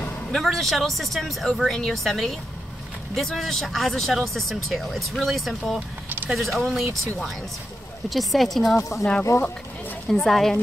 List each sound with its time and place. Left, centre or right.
0.3 s speech: centre
8.1 s speech: centre
8.7 s speech: left
10.0 s speech: centre